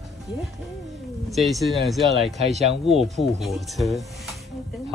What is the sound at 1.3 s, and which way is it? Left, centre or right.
Speech, centre.